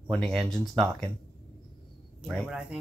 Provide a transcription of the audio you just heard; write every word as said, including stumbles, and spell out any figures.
When the engine's knocking. Right? You know what I think?